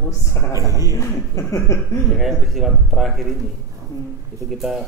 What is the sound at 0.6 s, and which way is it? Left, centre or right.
Speech, right.